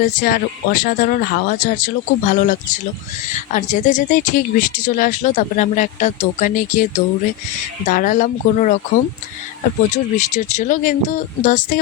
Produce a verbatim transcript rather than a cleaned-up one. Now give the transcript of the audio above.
রয়েছে আর অসাধারণ হাওয়া ছাড়ছিল, খুব ভালো লাগছিল। আর যেতে যেতেই ঠিক বৃষ্টি চলে আসলো। তারপরে আমরা একটা দোকানে গিয়ে দৌড়ে দাঁড়ালাম কোনো রকম। আর প্রচুর বৃষ্টি হচ্ছিলো, কিন্তু দশ থেকে।